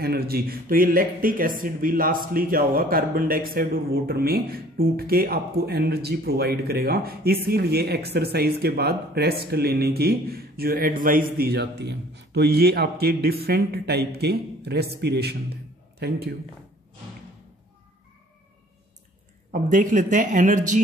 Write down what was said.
Energy. तो ये lactic acid भी लास्टली क्या होगा, कार्बन डाइऑक्साइड और वाटर में टूट के आपको एनर्जी प्रोवाइड करेगा। इसीलिए एक्सरसाइज के बाद रेस्ट लेने की जो एडवाइस दी जाती है। तो ये आपके डिफरेंट टाइप के रेस्पिरेशन थे। Thank you. अब देख लेते हैं एनर्जी।